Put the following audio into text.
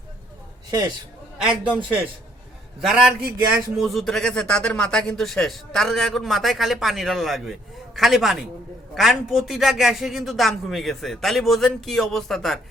শেষ, একদম শেষ। যারা আর কি গ্যাস মজুত রেখেছে তাদের মাথা কিন্তু শেষ। তার এখন মাথায় খালি পানি ঢালা লাগবে, খালি পানি। কারণ প্রতিটা গ্যাসে কিন্তু দাম কমে গেছে। তাহলে বোঝেন কি অবস্থা তার।